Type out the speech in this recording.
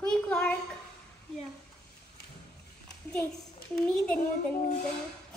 Kuya Clark. Yeah. Jace, me then you, then me then you.